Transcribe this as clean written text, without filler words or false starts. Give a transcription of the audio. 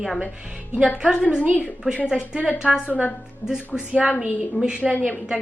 I nad każdym z nich poświęcać tyle czasu nad dyskusjami, myśleniem i tak.